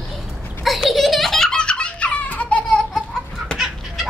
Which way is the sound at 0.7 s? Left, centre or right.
Centre.